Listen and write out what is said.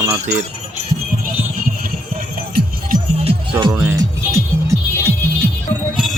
নাথের চরণে।